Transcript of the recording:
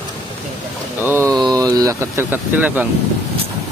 Oh, lah kecil-kecil ya, Bang.